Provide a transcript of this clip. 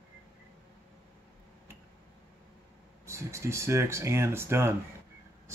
66, and it's done.